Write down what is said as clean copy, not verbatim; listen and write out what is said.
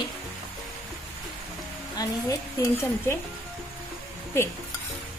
आणि हे 3 चमचे तेल.